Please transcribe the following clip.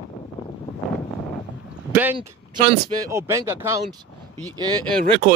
Bank transfer or bank account record.